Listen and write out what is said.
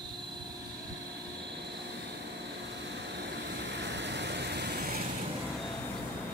(no speech)